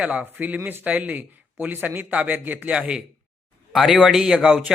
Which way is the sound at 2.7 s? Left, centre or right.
Centre.